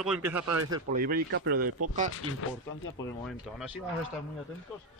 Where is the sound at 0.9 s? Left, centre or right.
Right.